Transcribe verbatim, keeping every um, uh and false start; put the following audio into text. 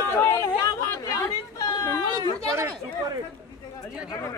क्या बात है।